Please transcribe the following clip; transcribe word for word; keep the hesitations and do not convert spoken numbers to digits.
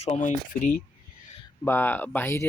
সময় ফ্রি বা বাহিরে।